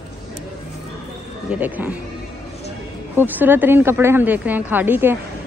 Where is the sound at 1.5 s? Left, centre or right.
Centre.